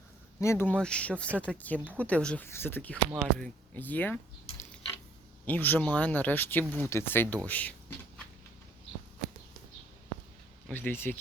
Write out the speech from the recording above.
Ну, я думаю, що все-таки буде, вже все-таки хмари є. І вже має нарешті бути цей дощ. Ось дивіться, які.